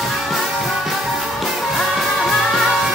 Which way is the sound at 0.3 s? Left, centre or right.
Centre.